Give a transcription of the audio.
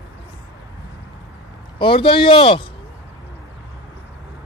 Oradan yox.